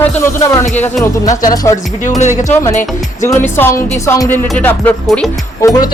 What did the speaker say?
হয়তো নতুন, আবার অনেকের কাছে নতুন না। যারা শর্টস ভিডিওগুলো দেখেছো, মানে যেগুলো আমি সং দিয়ে song related upload করি, ওগুলোতে।